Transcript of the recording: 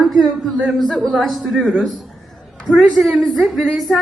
Köy okullarımıza ulaştırıyoruz. Projelerimizi bireysel